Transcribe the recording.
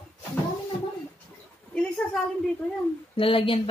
Ang dami naman. Ilisasalin dito yan. Lalagyan.